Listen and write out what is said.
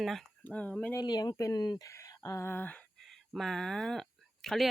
นะ ไม่ได้เลี้ยงเป็น หมา เขาเรียก